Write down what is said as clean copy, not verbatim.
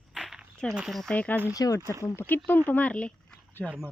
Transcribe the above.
चला तर आता एक अजून शेवटचा पंप. किती पंप मारले? चार.